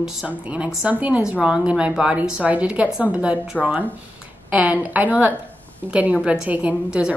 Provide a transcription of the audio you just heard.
Something like something is wrong in my body. So I did get some blood drawn, and I know that getting your blood taken doesn't